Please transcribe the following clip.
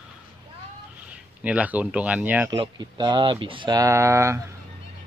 Inilah keuntungannya kalau kita bisa.